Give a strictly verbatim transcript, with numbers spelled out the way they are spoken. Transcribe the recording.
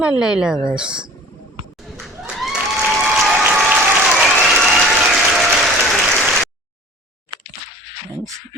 Nellai lovers. Friends.